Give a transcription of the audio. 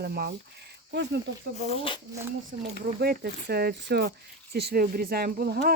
Мало. Кожну, тобто балаустр ми мусимо обробити, це все, ці шви обрізаємо.